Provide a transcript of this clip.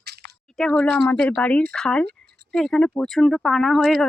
এটা হলো আমাদের বাড়ির খাল। তো এখানে প্রচণ্ড পানা হয়ে।